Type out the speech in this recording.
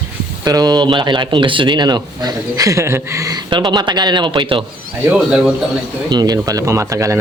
Pero malaki-laki pong gastos din, ano? Malaki din. Pero pag matagalan naman po ito. Ayo, 2 taon na ito eh. Ganun pala, pag matagalan.